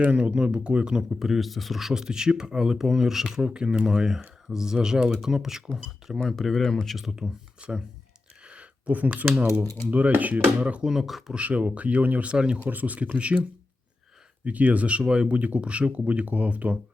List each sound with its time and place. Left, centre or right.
0.0 s speech: right
1.2 s speech: centre
1.9 s speech: centre
3.3 s speech: right
6.2 s speech: centre
6.9 s speech: centre
7.2 s speech: right
8.9 s speech: right
10.6 s speech: right
10.8 s speech: centre
11.3 s speech: right
12.3 s speech: right
12.6 s speech: right
14.4 s speech: right